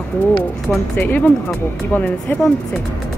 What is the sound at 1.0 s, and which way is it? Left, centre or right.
Speech, left.